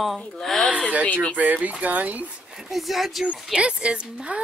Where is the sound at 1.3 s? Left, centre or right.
Right.